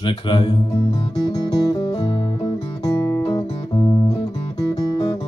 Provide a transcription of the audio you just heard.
Kraje.